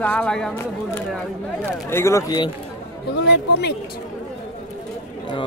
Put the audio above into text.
এইগুলো কি? এগুলো পমেট।